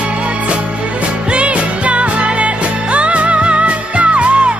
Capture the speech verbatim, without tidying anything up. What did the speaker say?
Please, darling, oh yeah.